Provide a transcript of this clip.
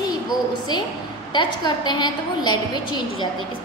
ही वो उसे टच करते हैं तो वो लेड में चेंज हो जाते हैं। किस